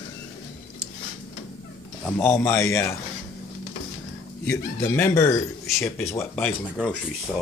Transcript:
All my the membership is what buys my groceries, so.